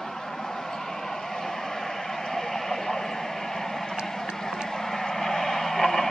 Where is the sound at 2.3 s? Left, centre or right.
Centre.